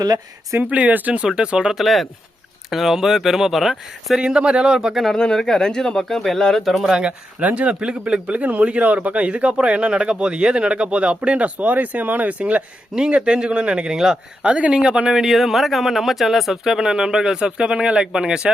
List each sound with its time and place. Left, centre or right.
0.6 s speech: right
1.3 s speech: centre
1.7 s speech: centre
4.2 s speech: centre
5.1 s speech: centre
6.9 s speech: centre
14.4 s speech: right
15.2 s speech: centre